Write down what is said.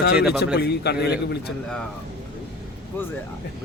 വിളിച്ചപ്പോൾ, ഈ കഥയിലേക്ക് വിളിച്ചപ്പോൾ? Of course.